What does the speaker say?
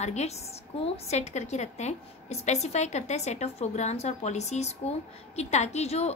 targets को set करके रखते हैं, स्पेसिफाई करता है set of programmes और पॉलिसीज़ को कि ताकि जो